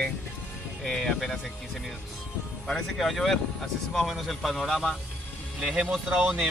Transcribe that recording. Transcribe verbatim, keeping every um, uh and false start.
Eh, apenas en quince minutos. Parece que va a llover, así es más o menos el panorama. Les he mostrado.